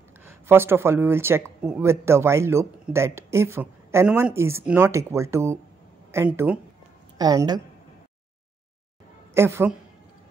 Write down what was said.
First of all, we will check with the while loop that if n1 is not equal to n2 and if